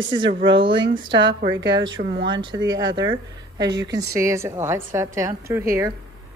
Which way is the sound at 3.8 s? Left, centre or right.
Centre.